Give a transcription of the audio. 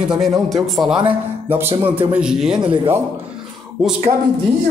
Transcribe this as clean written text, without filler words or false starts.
Também não tem o que falar, né? Dá pra você manter uma higiene legal. Os cabidinhos.